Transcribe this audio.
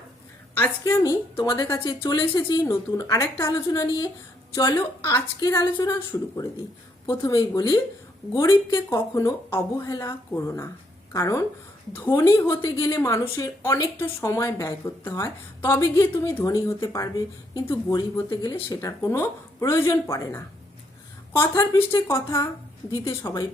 আজকে আমি তোমাদের কাছে চলে এসেছি নতুন আরেকটা আলোচনা নিয়ে। চলো আজকের আলোচনা শুরু করে দিই। প্রথমেই বলি, গরিবকে কখনো অবহেলা করো না, কারণ ধনী হতে গেলে মানুষের অনেকটা সময় ব্যয় করতে হয়, তবে গিয়ে তুমি ধনী হতে পারবে। কিন্তু গরিব হতে গেলে সেটার কোনো প্রয়োজন পড়ে না। কথার পৃষ্ঠে কথা দিতে সবাই।